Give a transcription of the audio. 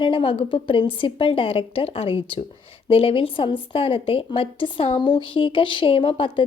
വകുപ്പ് principal director അറിയിച്ചു. നിലവിൽ സംസ്ഥാനത്തെ മറ്റ് സാമൂഹിക ക്ഷേമ പദ്ധതി.